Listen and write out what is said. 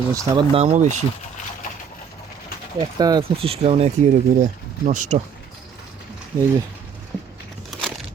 অবস্থা, আবার দামও বেশি, একটা 25 ক্রাউন একই করে নষ্ট। এই যে।